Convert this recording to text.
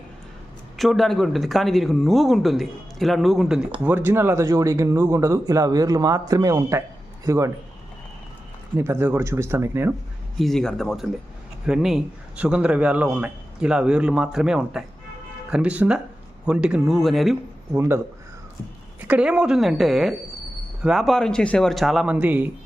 చూడడానికి ఉంటుంది, కానీ దీనికి నూగు ఉంటుంది. ఇలా నూగు ఉంటుంది. ఒరిజినల్ అతజోడికి నూగు ఉండదు, ఇలా వేర్లు మాత్రమే ఉంటాయి. ఇదిగోండి, నేను పెద్దది కూడా చూపిస్తాను మీకు, నేను ఈజీగా అర్థమవుతుంది. ఇవన్నీ సుగంధ ద్రవ్యాల్లో ఉన్నాయి. ఇలా వేర్లు మాత్రమే ఉంటాయి. కనిపిస్తుందా? ఒంటికి నూగు అనేది ఉండదు. ఇక్కడ ఏమవుతుందంటే వ్యాపారం చేసేవారు చాలామంది.